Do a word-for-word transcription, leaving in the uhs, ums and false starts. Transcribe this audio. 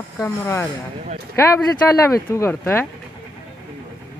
Camera आ रहा है। क्या बजे चला भाई तू करता है?